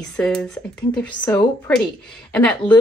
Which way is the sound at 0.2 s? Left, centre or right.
Centre.